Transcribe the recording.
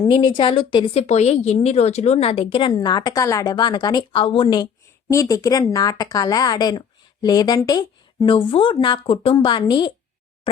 అన్ని నిజాలు తెలిసిపోయే ఎన్ని రోజులు నా దగ్గర నాటకాలు ఆడావా అనగానే, అవునే నీ దగ్గర నాటకాలే ఆడాను, లేదంటే నువ్వు నా కుటుంబాన్ని.